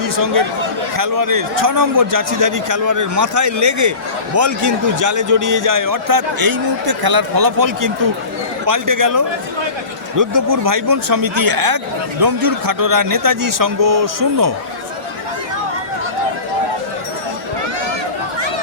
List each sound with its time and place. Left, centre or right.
0.0 s a man's voice: right